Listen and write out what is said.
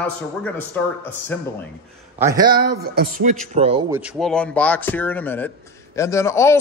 So we're gonna start assembling. I have a SwitchPro, which we'll unbox here in a minute. And then